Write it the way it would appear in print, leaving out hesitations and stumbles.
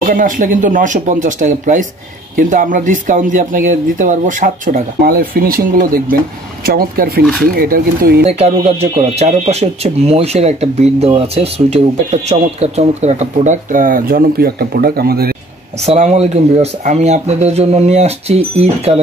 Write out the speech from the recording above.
দোকানে আসলে কিন্তু 950 টাকা প্রাইস, কিন্তু আমরা ডিসকাউন্ট দিয়ে আপনাকে দিতে পারবো 700 টাকা। মালের ফিনিশিংগুলো দেখবেন, চমৎকার ফিনিশিং। এটা কিন্তু কারুকার্য করা, চারপাশে হচ্ছে মহিষের একটা বিট দেওয়া আছে সুইটের উপর। একটা চমৎকার চমৎকার একটা প্রোডাক্ট, জনপ্রিয় একটা প্রোডাক্ট আমাদের। আসসালামু আলাইকুম ভিউয়ার্স, আমি আপনাদের জন্য নিয়ে আসছি ঈদ।